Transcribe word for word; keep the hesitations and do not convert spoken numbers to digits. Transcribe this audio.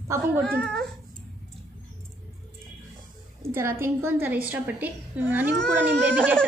ಪಾಪಂಗೆ ಕೊಡ್ತೀನಿ. ಈ ಥರ ತಿನ್ಕೊತಾರೆ ಇಷ್ಟಪಟ್ಟು. ನೀವು ಕೂಡ ನಿಮ್ಮ ಬೇಬಿಗೆ.